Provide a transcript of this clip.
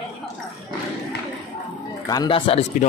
Kandas di